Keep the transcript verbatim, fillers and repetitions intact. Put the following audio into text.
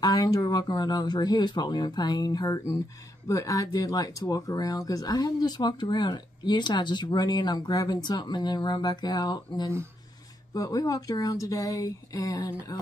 I enjoy walking around Dollar Tree. He was probably in pain, hurting, but I did like to walk around because I hadn't just walked around. Usually I just run in, I'm grabbing something and then run back out. And then, but we walked around today, and